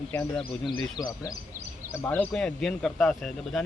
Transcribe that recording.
ત્યાં બધા ભોજન લઈશું આપણે. બાળકો અહીં અધ્યયન કરતા હશે એટલે બધાને.